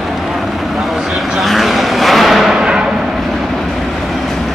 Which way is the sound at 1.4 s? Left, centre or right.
Centre.